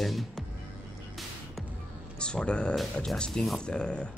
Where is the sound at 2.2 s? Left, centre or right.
Centre.